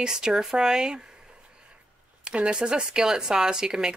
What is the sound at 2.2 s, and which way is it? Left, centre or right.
Speech, right.